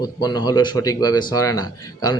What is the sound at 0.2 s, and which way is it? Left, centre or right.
A man's voice, centre.